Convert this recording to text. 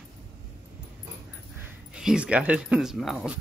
He's got it in his mouth.